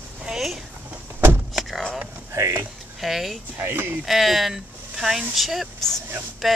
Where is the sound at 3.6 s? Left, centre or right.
Right.